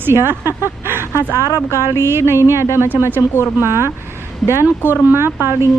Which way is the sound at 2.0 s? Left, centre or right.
Right.